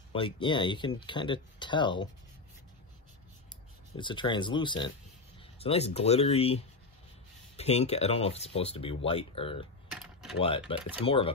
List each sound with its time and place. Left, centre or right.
0.1 s speech: centre
3.9 s speech: centre
10.7 s speech: centre